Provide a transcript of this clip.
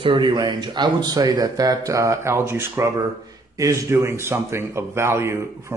30 range, I would say that that algae scrubber is doing something of value for